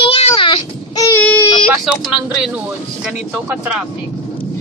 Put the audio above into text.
Papasok ng Greenwoods, ganito ka-traffic.